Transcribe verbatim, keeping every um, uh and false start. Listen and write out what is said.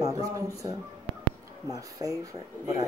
Father's Pizza, my favorite, what I